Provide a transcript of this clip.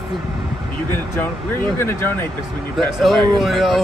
Are you gonna donate? Where are you gonna donate this when you pass away?